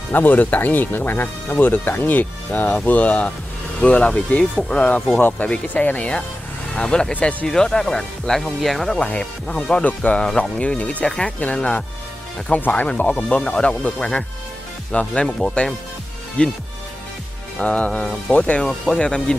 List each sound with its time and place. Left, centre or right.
0.1 s speech: left
7.4 s speech: centre
9.0 s speech: left
11.1 s speech: centre
11.3 s speech: left
12.5 s speech: left
12.8 s speech: left
16.4 s speech: left
17.6 s speech: left